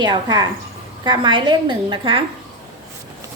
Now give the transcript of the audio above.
ดี่ยวค่ะ ค่ะหมายเลข1นะคะ